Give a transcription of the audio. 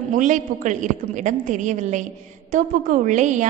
முல்லைப்பூக்கள் இருக்கும் இடம் தெரியவில்லை. தோப்புக்கு உள்ளே.